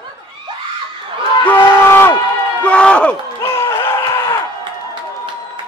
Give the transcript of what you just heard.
Gol! Gol!